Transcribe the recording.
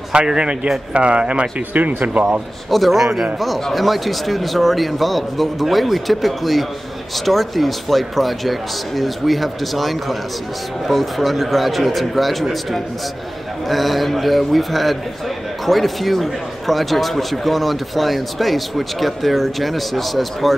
How you're going to get MIT students involved. Oh, they're already involved. MIT students are already involved. The way we typically start these flight projects is we have design classes, both for undergraduates and graduate students. And we've had quite a few projects which have gone on to fly in space, which get their genesis as part